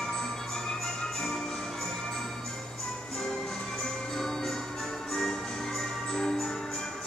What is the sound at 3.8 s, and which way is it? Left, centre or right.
Music, centre.